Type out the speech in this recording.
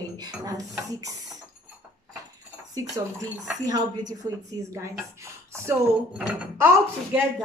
That's six of these. See how beautiful it is, guys. So all together.